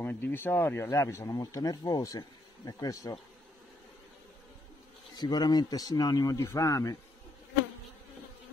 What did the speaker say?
Come divisorio, le api sono molto nervose e questo sicuramente è sinonimo di fame.